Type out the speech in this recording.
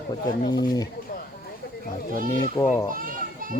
ก็จะมี ตอนนี้ก็